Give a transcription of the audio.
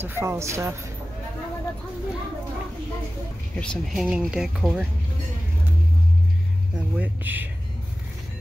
The fall stuff. Here's some hanging decor. The witch.